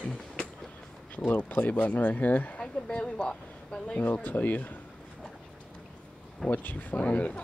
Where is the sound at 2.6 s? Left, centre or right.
Left.